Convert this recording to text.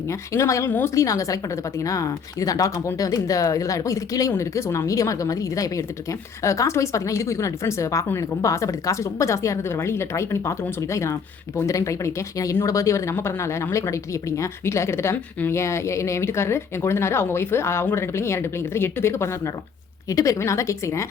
எங்களை மாதிரி மோஸ்ட்லி நாங்கள் செலக்ட் பண்ணுறது பார்த்தீங்கன்னா இதுதான். டார்க் காம்பவுண்ட் வந்து இந்த இதில் தான் எடுப்போம். இதுக்கு கீழே ஒன்று இருக்குது. ஸோ நான் மீடியமாக இருக்க மாதிரி இதுதான் எப்போ எடுத்துட்டு இருக்கேன். காஸ்ட் வைஸ் பார்த்தீங்கன்னா இதுக்கும் இதுக்கும் நான் டிஃபரன்ஸ் பார்க்கணும்னு எனக்கு ரொம்ப ஆசைப்படுது. காஸ்ட் ரொம்ப ஜாஸ்தியாக இருந்தது, வேற வழியில் ட்ரை பண்ணி பார்த்துருவோம்னு சொல்லி தான் இதை நான் இப்போ இந்த டைம் ட்ரை பண்ணியிருக்கேன். ஏன்னா என்னோட பர்த்டே வருது, நம்ம பிறந்தநாள் நம்மளே கொண்டாடிட்டு எப்படிங்க? வீட்டில் கிட்டத்தட்ட என் வீட்டுக்காரர், என் கொழுந்தனார், அவங்க ஒய்ஃப், அவங்களோட ரெண்டு பிள்ளைங்க, என் ரெண்டு பிள்ளைங்க, கிட்டத்தட்ட 8 பேருக்கு பிறந்தநாள் கொண்டாடுறோம். 8 பேருக்குமே நான் தான் கேக் செய்கிறேன்.